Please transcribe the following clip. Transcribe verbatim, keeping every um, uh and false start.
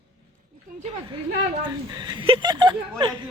तुमची भाकरी नाही आलो आम्ही.